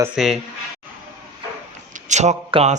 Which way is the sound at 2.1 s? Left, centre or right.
Right.